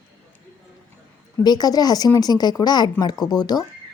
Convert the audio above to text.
ಬೇಕಾದರೆ ಹಸಿಮೆಣಸಿನ್ಕಾಯಿ ಕೂಡ ಆ್ಯಡ್ ಮಾಡ್ಕೋಬೋದು.